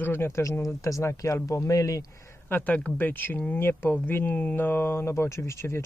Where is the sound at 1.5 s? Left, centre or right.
Left.